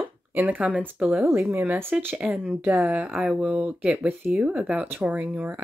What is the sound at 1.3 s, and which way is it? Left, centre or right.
Speech, right.